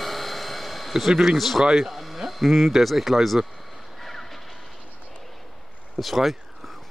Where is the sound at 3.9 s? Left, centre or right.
Centre.